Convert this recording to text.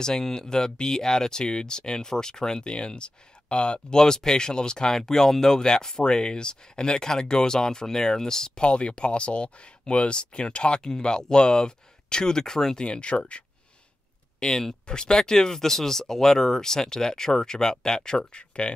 The Beatitudes in 1 Corinthians. Love is patient, love is kind. We all know that phrase, and then it kind of goes on from there. And this is Paul the Apostle was, talking about love to the Corinthian church. In perspective, this was a letter sent to that church about that church, okay?